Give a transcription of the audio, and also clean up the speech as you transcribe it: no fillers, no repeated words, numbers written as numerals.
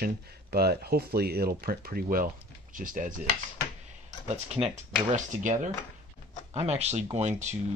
But hopefully it'll print pretty well just as is. Let's connect the rest together. I'm actually going to